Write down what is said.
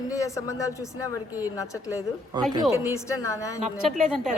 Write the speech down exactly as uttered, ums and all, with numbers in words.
ఎన్ని సంబంధాలు చూసినా వాడికి నచ్చట్లేదు. ఇంకా నీ ఇష్టం నాన్న. నచ్చట్లేదంటే.